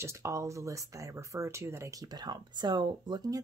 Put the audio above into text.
Just all the lists that I refer to that I keep at home. So looking at